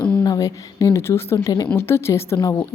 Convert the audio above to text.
ఉన్నావే, నిన్ను చూస్తుంటేనే ముద్దు చేస్తున్నావు.